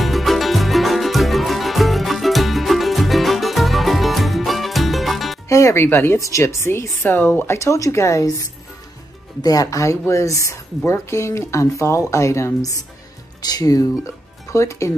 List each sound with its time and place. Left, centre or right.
0.0 s music: centre
5.5 s speech: left
5.9 s speech: left
6.1 s speech: left
9.4 s speech: left
13.4 s speech: left